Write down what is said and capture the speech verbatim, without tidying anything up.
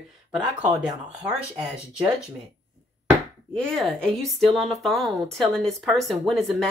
But I called down a harsh ass judgment. Yeah, and you still on the phone telling this person when is a